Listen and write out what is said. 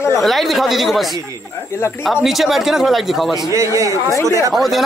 Light दिखाओ दीदी को बस, आप नीचे बैठ के ना थोड़ा लाइट दिखाओ बस। ये इसको देना। और देना।